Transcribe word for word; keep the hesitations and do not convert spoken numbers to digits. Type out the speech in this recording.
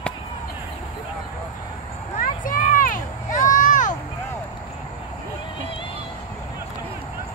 Monty! No!